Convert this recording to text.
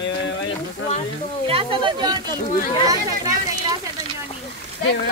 Gracias, don Johnny. Gracias, gracias, gracias, don Johnny.